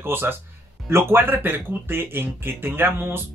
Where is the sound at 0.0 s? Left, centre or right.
Right.